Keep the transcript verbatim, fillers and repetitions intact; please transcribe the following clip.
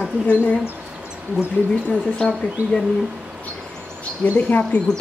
आती जाना है, गुठली भी इस तरह से साफ़ करती जानी है। ये देखें आपकी गुठली।